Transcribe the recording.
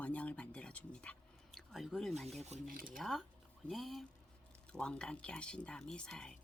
원형을 만들어줍니다. 얼굴을 만들고 있는데요. 이거는 원감기 하신 다음에.